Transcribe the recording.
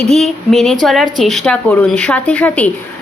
বিধি মেনে চলার চেষ্টা করুন। সাথে সাথে।